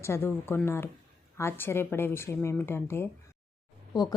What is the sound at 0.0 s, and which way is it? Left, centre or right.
Speech, centre.